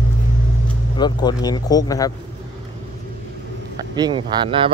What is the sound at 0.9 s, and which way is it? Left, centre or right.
Speech, centre.